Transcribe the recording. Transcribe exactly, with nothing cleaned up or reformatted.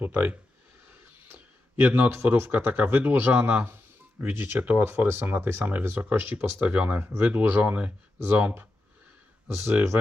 Tutaj jedna otworówka taka wydłużana. Widzicie, to otwory są na tej samej wysokości postawione. Wydłużony ząb z.